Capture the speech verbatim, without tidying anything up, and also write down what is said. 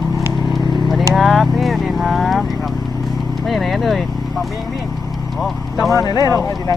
สวัสดีครับพี่สวัสดีครับ ไม่อย่างไหนกันเอ่ย ปากเมงพี่ อ๋อ จะมาไหนเล่เรา